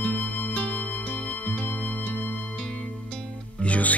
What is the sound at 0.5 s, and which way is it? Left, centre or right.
Music, left.